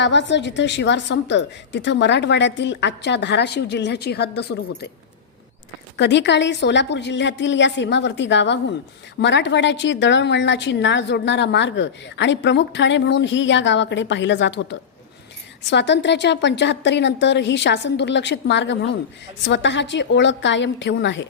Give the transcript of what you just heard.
गावाचं जिथं शिवार संपतं तिथं मराठवाड्यातील आजच्या धाराशिव जिल्ह्याची हद्द सुरू होते. कधीकाळी सोलापूर जिल्ह्यातील या सीमावर्ती गावाहून मराठवाड्याची दळणवळणाची नाळ जोडणारा मार्ग आणि प्रमुख ठाणे म्हणून ही या गावाकडे पाहिलं जात होतं. स्वातंत्र्याच्या 75 नंतर ही शासन दुर्लक्षित मार्ग म्हणून स्वतःची ओळख कायम ठेवून आहे.